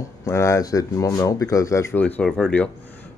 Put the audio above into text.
And I said, well, no, because that's really sort of her deal.